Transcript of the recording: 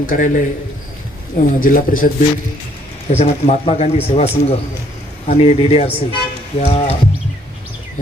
कार्यालय, जिल्हा परिषद बीड, त्याच्यानंतर महात्मा गांधी सेवा संघ आणि DDRC या.